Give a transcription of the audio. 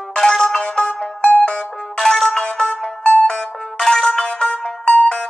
(no speech)